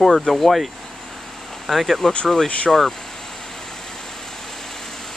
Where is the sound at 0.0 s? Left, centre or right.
Centre.